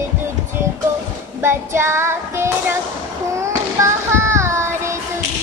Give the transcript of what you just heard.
तुझको बचा के रखूं बहार।